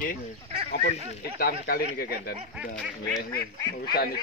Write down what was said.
Ampun hitam sekali niki kénten. Nggih. Urusan.